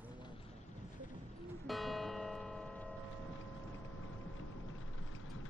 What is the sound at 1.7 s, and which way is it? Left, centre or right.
Music, centre.